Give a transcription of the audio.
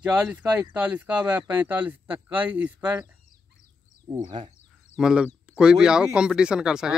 40 का, 41 का व 45 तक का इस पर वो है, मतलब कोई भी आओ कंपटीशन कर सके।